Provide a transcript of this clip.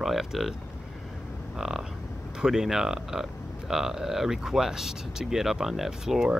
Probably have to put in a request to get up on that floor.